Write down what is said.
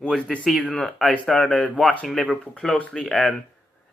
Was the season I started watching Liverpool closely, and